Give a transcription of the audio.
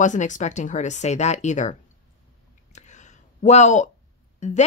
Wasn't expecting her to say that either. Well,